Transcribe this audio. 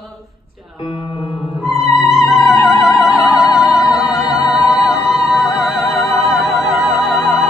Down.